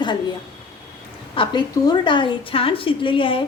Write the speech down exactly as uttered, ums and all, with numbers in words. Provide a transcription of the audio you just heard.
घालूया. आपली तूर डाळ ही छान शिजलेली आहे.